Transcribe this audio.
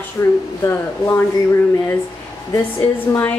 Room, the laundry room is. This is my